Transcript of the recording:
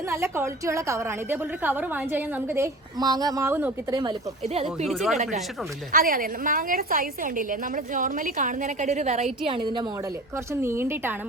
നല്ല ക്വാളിറ്റി ഉള്ള കവറാണ്. ഇതേപോലെ ഒരു കവർ വാങ്ങിച്ചു കഴിഞ്ഞാൽ നമുക്ക് ഇതേ മാവ് നോക്കി ഇത്രയും വലിപ്പം ഇത് അത് പിടിച്ച് കിടക്കാണ്. അതെ അതെ, മാങ്ങയുടെ സൈസ് കണ്ടില്ലേ? നമ്മൾ നോർമലി കാണുന്നതിനെക്കാട്ടി ഒരു വെറൈറ്റിയാണ് ഇതിന്റെ മോഡൽ. കുറച്ച് നീണ്ടിട്ടാണ്.